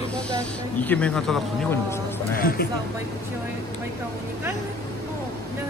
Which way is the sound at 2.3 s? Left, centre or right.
Left.